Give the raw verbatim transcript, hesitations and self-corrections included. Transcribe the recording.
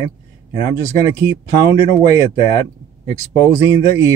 And I'm just gonna keep pounding away at that, exposing the evil.